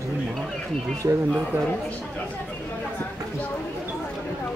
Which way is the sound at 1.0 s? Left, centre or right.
Right.